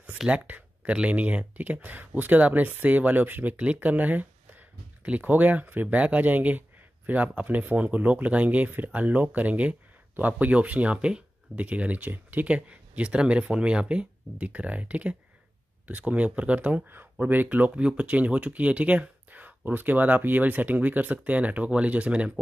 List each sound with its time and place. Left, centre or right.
0.3 s speech: right